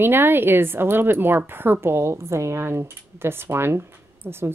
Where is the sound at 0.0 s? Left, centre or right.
Right.